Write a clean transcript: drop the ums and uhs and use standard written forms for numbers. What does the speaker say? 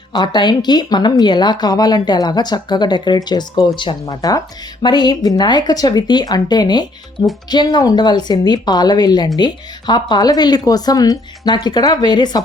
ఆ టైంకి మనం ఎలా కావాలంటే అలాగా చక్కగా డెకరేట్ చేసుకోవచ్చు అనమాట. మరి వినాయక చవితి అంటేనే ముఖ్యంగా ఉండవలసింది పాలవెల్లి అండి. ఆ పాలవెల్లి కోసం నాకు ఇక్కడ వేరే